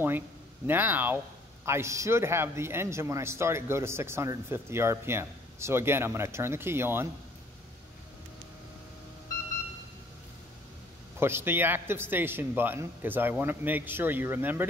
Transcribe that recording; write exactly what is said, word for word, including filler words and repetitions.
Point now, I should have the engine when I start it go to six hundred fifty R P M. So again, I'm gonna turn the key on, push the active station button, 'cause I wanna make sure you remember.